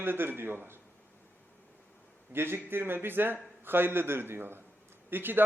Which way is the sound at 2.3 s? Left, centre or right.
Right.